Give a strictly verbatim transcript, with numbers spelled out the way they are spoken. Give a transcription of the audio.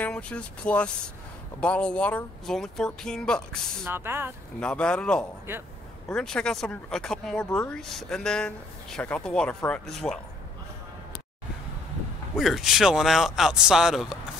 Sandwiches plus a bottle of water was only fourteen bucks. Not bad. Not bad at all. Yep. We're gonna check out some a couple more breweries and then check out the waterfront as well. We are chilling out outside of